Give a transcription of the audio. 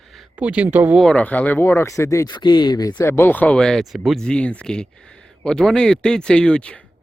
Путін то ворог, але ворог сидить в Києві. Це Болховець, Будзінський. От вони тицяють.